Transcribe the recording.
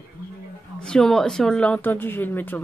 Si on l'a entendu, je vais le mettre sur.